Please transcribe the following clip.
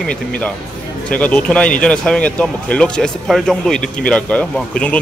느낌이 듭니다. 제가 노트9 이전에 사용했던 뭐 갤럭시 S8 정도의 느낌이랄까요? 뭐 그 정도.